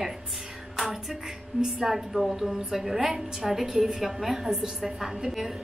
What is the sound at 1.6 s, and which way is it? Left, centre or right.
A woman's voice, centre.